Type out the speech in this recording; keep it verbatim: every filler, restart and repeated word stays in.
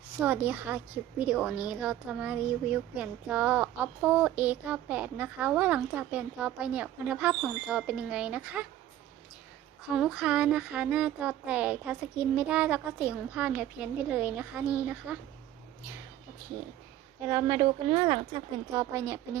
สวัสดีค่ะ คลิปวิดีโอนี้เราจะมารีวิวเปลี่ยนจอ Oppo เอ เก้าแปด นะคะ ว่าหลังจากเปลี่ยนจอไปเนี่ยคุณภาพของจอเป็นยังไงนะคะ ของลูกค้านะคะ หน้าจอแตก touch screen ไม่ได้แล้วก็สีของภาพเนี่ยเพี้ยนไปเลยนะคะนี่นะคะ โอเค เดี๋ยวเรามาดูกันว่าหลังจากเปลี่ยนจอไปเนี่ยเป็น